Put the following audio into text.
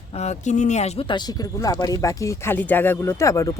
কিনে নিয়ে আসবো, তার শিকড়গুলো আবার এই বাকি খালি জায়গাগুলোতে আবার রোপণ।